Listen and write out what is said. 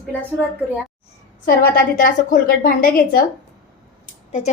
रेसिपीला सुरुवात करूया. सर्वात आधी तर असं खोलगट भांडं घ्यायचं, त्याच्या.